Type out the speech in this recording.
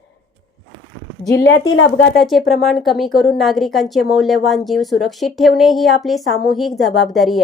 जिल्ह्यातील अपघाताचे प्रमाण कमी करून नागरिकांचे मौल्यवान जीव सुरक्षित ठेवणे ही आपली सामूहिक जबाबदारी.